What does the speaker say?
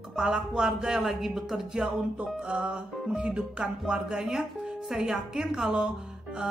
Kepala keluarga yang lagi bekerja untuk menghidupkan keluarganya, saya yakin kalau